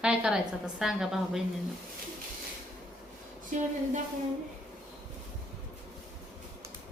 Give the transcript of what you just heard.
काय करायचं आता सांगा भाऊ बहिणींना. शिवणी दाखवून.